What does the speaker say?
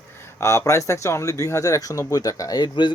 Price থাকছে only 2190 টাকা। এই ড্রেস।